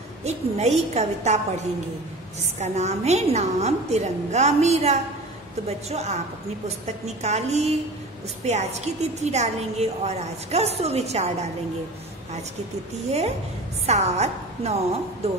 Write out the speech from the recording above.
एक नई कविता पढ़ेंगे जिसका नाम है नाम तिरंगा मेरा। तो बच्चों, आप अपनी पुस्तक निकालिए, उस पर आज की तिथि डालेंगे और आज का सुविचार डालेंगे। आज की तिथि है 7/9।